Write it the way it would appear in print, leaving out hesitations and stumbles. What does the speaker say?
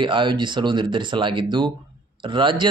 ಆಯೋಜಿಸಲು ನಿರ್ಧರಿಸಲಾಗಿದ್ದು, ರಾಜ್ಯ.